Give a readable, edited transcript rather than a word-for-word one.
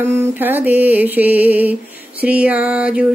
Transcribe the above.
কণ্ঠদেশে। শ্রিয়াযুষ।